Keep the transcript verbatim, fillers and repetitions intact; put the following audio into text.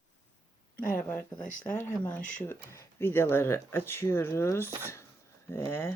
Merhaba arkadaşlar. Hemen şu vidaları açıyoruz ve